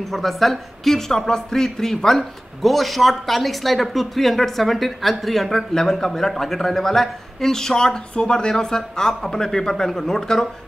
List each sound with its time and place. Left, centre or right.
0.0 s a man's voice: centre